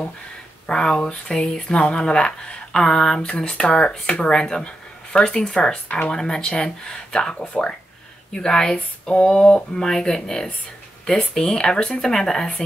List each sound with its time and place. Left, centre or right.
0.7 s speech: centre